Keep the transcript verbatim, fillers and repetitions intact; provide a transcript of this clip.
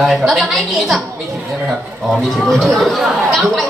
ได้ครับ เราจะให้ มี มีถึงมีถึงใช่ไหมครับอ๋อมีถึง มือถือก้าวไป